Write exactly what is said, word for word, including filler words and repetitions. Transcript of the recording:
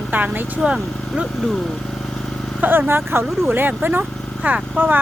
ต่างๆ ในช่วงฤดู เขาเอิ้นว่าเขาฤดูแล้งไปเนาะค่ะ เพราะว่า